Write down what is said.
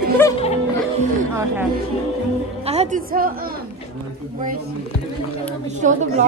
Okay. I had to tell, where is she? Show the vlog.